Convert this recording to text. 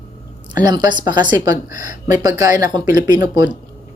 Lampas pa kasi pag may pagkain akong Filipino food.